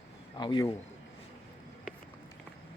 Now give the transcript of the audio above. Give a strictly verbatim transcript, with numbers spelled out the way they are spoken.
เอาอยู่